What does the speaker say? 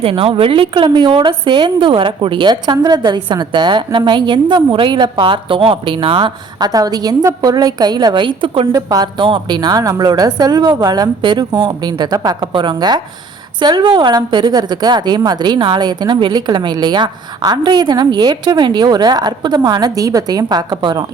தினம் வெள்ளிக்கிழமையோட சேர்ந்து வரக்கூடிய சந்திர தரிசனத்தை நம்ம எந்த முறையில் பார்த்தோம் அப்படின்னா, அதாவது எந்த பொருளை கையில் வைத்து கொண்டு பார்த்தோம் அப்படின்னா நம்மளோட செல்வ வளம் பெருகும் அப்படின்றத பார்க்க போகிறோங்க. செல்வ வளம் பெருகிறதுக்கு அதே மாதிரி நாளைய தினம் வெள்ளிக்கிழமை இல்லையா, அன்றைய தினம் ஏற்ற வேண்டிய ஒரு அற்புதமான தீபத்தையும் பார்க்க போகிறோம்.